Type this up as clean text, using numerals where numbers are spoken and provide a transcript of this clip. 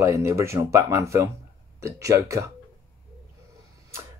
Play in the original Batman film, the Joker.